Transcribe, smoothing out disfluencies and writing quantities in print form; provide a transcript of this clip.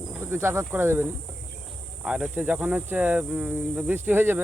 যাতায়াত করা যাবে না। আর হচ্ছে যখন হচ্ছে বৃষ্টি হয়ে যাবে।